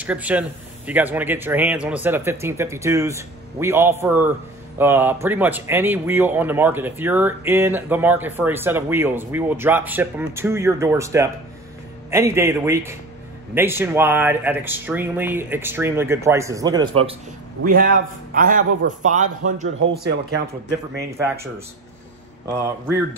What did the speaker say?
Description. If you guys want to get your hands on a set of 1552s, we offer pretty much any wheel on the market. If you're in the market for a set of wheels, we will drop ship them to your doorstep any day of the week, nationwide, at extremely, extremely good prices. Look at this, folks. I have over 500 wholesale accounts with different manufacturers. Rear